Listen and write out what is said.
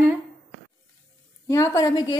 है। यहाँ पर हमें गैस